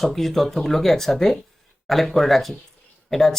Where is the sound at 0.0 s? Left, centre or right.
Centre.